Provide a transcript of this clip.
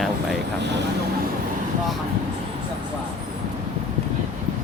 ไปครับ